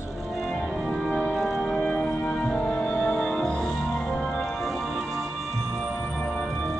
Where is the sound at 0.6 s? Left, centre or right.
Centre.